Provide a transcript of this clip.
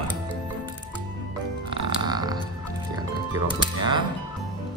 Nah, diangkat styrofoamnya.